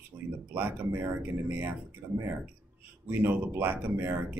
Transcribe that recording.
Between the Black American and the African American. We know the Black American.